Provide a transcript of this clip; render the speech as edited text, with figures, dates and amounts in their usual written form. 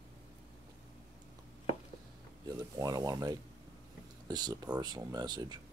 The other point I want to make, this is a personal message.